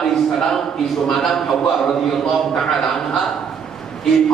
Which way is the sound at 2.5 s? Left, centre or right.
Centre.